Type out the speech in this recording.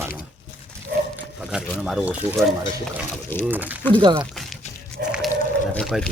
પગાર ધોરણ મારું ઓછું હોય ને મારે શું કરવાનું બધું? શું કાકા? એટલે કોઈ.